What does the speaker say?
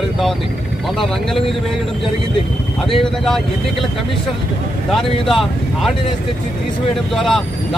జరుగుతూ ఉంది. మొన్న రంగుల మీద వేయడం జరిగింది. అదేవిధంగా ఎన్నికల కమిషన్ దాని మీద ఆర్డినెన్స్ తెచ్చి తీసివేయడం ద్వారా.